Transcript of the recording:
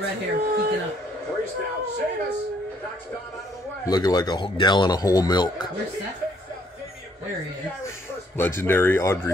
Red hair peeking up. Looking like a gallon of whole milk. Where's Seth? There he is. Legendary Audrey.